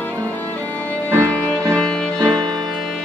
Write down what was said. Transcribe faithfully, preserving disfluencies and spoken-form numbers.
(no speech)